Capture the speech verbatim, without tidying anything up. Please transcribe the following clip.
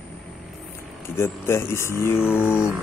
Kita test E C U.